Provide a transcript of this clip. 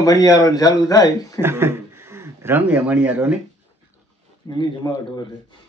મણિયારો ચાલુ થાય. રમીએ મણિયારો ને. એની જમાવટ વધે.